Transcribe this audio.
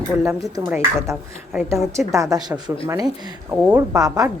বললাম যে তোমরা এটা দাও। আর এটা হচ্ছে দাদা শ্বশুর, মানে ওর বাবার।